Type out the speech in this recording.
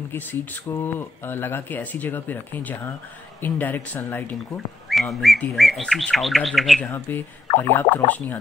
इनके सीड्स को लगा के ऐसी जगह पे रखें जहां इनडायरेक्ट सनलाइट इनको मिलती रहे, ऐसी छांवदार जगह जहां पे पर्याप्त रोशनी।